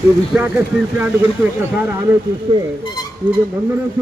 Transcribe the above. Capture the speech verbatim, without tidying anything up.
ఈ Visakha steel plant గురించి ఒక్కసారి ఆలోచిస్తే ఇది ముందు నుంచి.